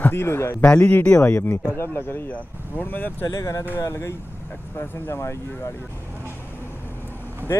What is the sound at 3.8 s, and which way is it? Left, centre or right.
Speech, left.